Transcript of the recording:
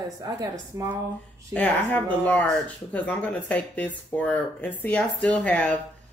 I got a small. Yeah, I have the large because I'm going to take this for, and see, I still have